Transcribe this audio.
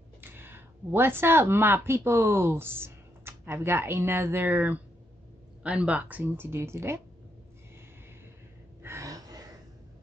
What's up, my peoples? I've got another unboxing to do today.